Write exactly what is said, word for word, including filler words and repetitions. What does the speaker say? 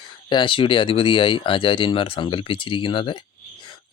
രാശിയുടെ അധിപതിയായി ആചാര്യന്മാർ സങ്കല്പിച്ചിരിക്കുന്നത്.